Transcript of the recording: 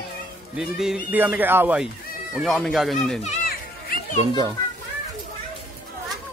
Di kami kay away. Huwag niyo kami gaganyanin. Ganda oh.